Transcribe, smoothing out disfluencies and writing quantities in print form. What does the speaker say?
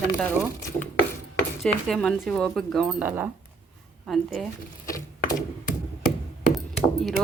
తింటారు. చేసే మనిషి ఓపికగా ఉండాలా, అంతే. ఈరోజు.